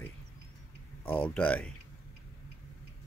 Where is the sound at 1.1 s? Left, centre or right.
Centre.